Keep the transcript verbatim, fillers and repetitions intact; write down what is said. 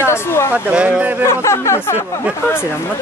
Guarda, quando andare per una volta in vita sua. Ma cosa era?